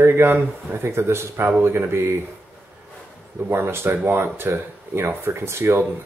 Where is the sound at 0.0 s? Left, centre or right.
Right.